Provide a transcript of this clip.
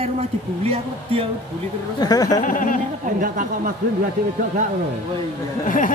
Rumah dibully aku, dia bully terus. Enggak takok Mas Brin dua adik wedok gak ngono. Oh iya.